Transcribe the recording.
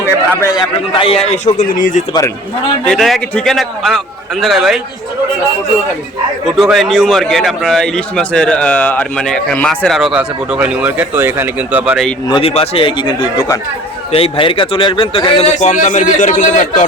আপনি কিন্তু এসেও কিন্তু নিয়ে যেতে পারেন। তো এটা কি ঠিকানা কোন জায়গায় ভাই? Patuakhali new market. আপনারা ইলিশ মাছের আর মানে এখানে মাছের আড়ত আছে পটুয়াখালী নিউ মার্কেট। তো এখানে কিন্তু আবার এই নদীর পাশে কি কিন্তু দোকান। তো এই ভাইয়ের কাছে চলে আসবেন। তো এখানে কিন্তু কম দামের ভিতরে কিন্তু আপনার।